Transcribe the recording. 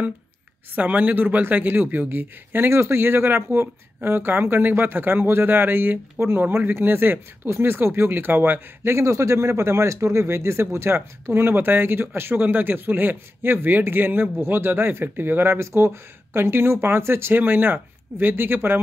सामान्य दुर्बलता के लिए उपयोगी। यानी कि दोस्तों ये जो अगर आपको काम करने के बाद थकान बहुत ज़्यादा आ रही है और नॉर्मल वीकनेस है तो उसमें इसका उपयोग लिखा हुआ है। लेकिन दोस्तों जब मैंने पता हमारे स्टोर के वैद्य से पूछा तो उन्होंने बताया कि जो अश्वगंधा कैप्सूल है ये वेट गेन में बहुत ज़्यादा इफेक्टिव है। अगर आप इसको कंटिन्यू 5 से 6 महीना वैद्य के परामर्श।